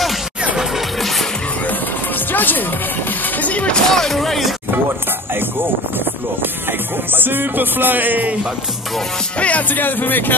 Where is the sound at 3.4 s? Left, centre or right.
Left.